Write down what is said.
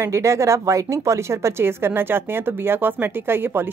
है। अगर आप whitening polisher purchase करना चाहते हैं तो बिया कॉस्मेटिक का ये पॉलिशर।